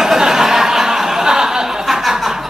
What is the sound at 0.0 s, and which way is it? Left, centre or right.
Chuckle, centre.